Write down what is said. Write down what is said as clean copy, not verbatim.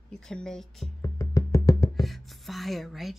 You can make fire right